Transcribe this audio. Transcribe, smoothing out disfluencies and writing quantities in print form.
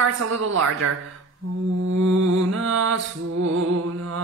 Starts a little larger. Una sola.